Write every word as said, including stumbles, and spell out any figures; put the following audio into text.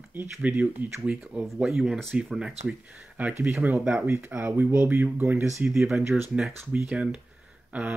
Each video each week of what you wanna see for next week. Uh, it can be coming out that week. Uh, we will be going to see the Avengers next weekend. Uh,